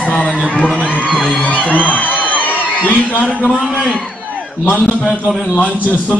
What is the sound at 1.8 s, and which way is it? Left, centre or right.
Music, left.